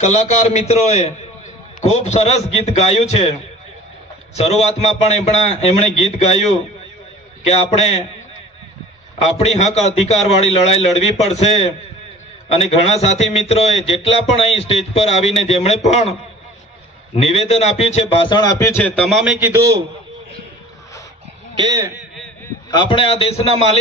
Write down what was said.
કલાકાર મિત્રોએ ખૂબ સરસ ગીત ગાયું છે. શરૂઆતમાં પણ એમણે ગીત ગાયું કે આપણે આપણી હક અધિકારવાળી લડાઈ લડવી પડશે. અને ઘણા સાથી મિત્રોએ જેટલા પણ અહીં સ્ટેજ પર આવીને જેમણે પણ નિવેદન આપ્યું છે, ભાષણ આપ્યું છે, તમામે કીધું કે આપણે આ દેશના માલિક.